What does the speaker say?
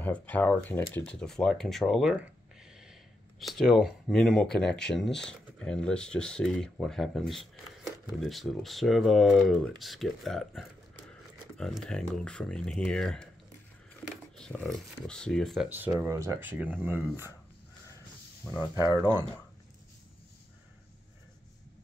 I have power connected to the flight controller. Still minimal connections, and let's just see what happens with this little servo. Let's get that untangled from in here. So we'll see if that servo is actually going to move when I power it on.